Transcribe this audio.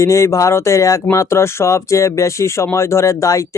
তিনি ভারতের একমাত্র সবচেয়ে বেশি সময় ধরে দায়িত্বে।